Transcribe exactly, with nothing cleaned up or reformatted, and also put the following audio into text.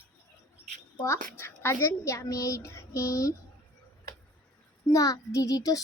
বাহ, ছাপা জেলি, আমি এইটা নেই। না, দিদি তো।